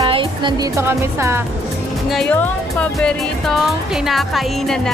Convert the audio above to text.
Guys, nandito kami sa ngayong paboritong kinakainan.